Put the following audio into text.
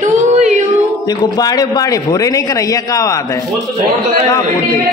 ये गुब्बारे उब्बारे फोरे नहीं कन्हैया, का बात है? कहाँ फोड़ते?